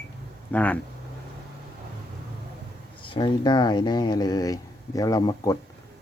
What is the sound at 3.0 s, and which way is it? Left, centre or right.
Speech, left.